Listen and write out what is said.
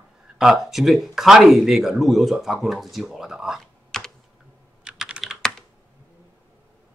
啊，请注意，Kali 那个路由转发功能是激活了的啊。